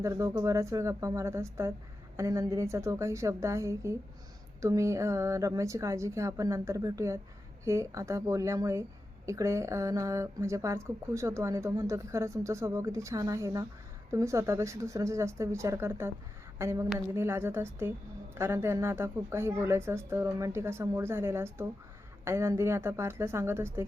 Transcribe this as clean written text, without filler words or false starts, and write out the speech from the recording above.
तर दोघं बराच वेळ गप्पा मारत असतात आणि नंदिनीचा तो काही शब्द आहे की तुम्ही रम्याची काळजी घ्या, आपण नंतर भेटूयात, हे आता बोलल्यामुळे इकडे म्हणजे पार्थ खूप खुश होतो आणि तो म्हणतो की खरंच तुमचा स्वभाव किती छान आहे ना, तुम्ही स्वतःपेक्षा दुसऱ्यांचा जास्त विचार करतात. आणि मग नंदिनी लाजत असते, कारण त्यांना आता खूप काही बोलायचं असतं, रोमॅन्टिक असा मूड झालेला असतो. आणि नंदिनी आता पार्थला सांगत असते.